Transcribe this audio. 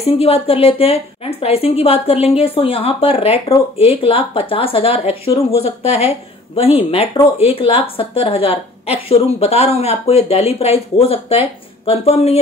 Pricing की बात कर लेते हैं फ्रेंड्स, प्राइसिंग की बात कर लेंगे। सो यहाँ पर retro 1,50,000 ex showroom हो सकता है, वहीं metro 1,70,000 ex showroom. बता रहा हूं मैं आपको, ये दिल्ली प्राइस हो सकता है, कंफर्म नहीं है।